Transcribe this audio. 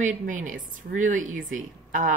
Homemade mayonnaise. It's really easy.